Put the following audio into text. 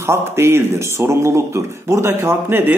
Hak değildir, sorumluluktur. Buradaki hak nedir?